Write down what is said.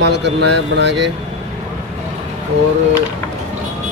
करना है बना के। और।